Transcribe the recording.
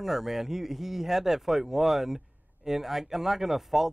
Man, he had that fight won, and I'm not going to fault